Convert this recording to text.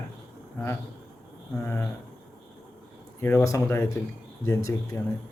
ആ ഈഴവ സമുദായത്തിൽ ജനിച്ച വ്യക്തിയാണ്.